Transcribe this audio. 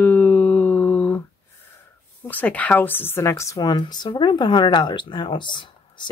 Looks like house is the next one. So we're going to put $100 in the house.